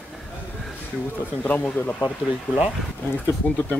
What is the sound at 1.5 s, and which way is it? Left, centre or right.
Speech, left.